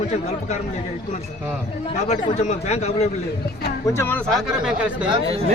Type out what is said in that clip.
కొంచెం గల్పకారం లేక ఎక్కువ సార్. కాబట్టి కొంచెం మాకు బ్యాంక్ అవైలబుల్ లేదు. కొంచెం మనం సహకార బ్యాంక్ వస్తే.